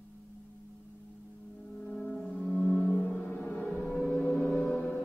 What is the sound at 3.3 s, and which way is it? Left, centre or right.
Music, centre.